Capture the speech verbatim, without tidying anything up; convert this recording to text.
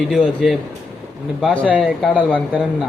Video যে মানে বাসায় কাঁঠাল ভাঙতারেন না।